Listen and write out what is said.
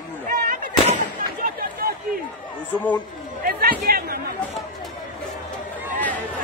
Ozomona. Eza guerre, mama.